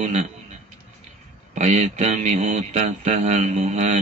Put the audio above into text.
Fayajtami'u tahtahal.